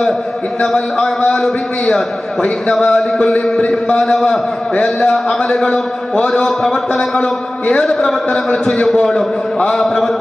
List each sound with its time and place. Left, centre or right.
1.3 s a man's voice: centre
8.8 s a man's voice: centre